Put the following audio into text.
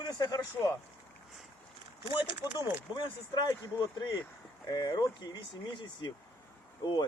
Буде все хорошо. Чому я так подумав? Бо у мене сестра, якій було 3 роки і 8 місяців. Ось.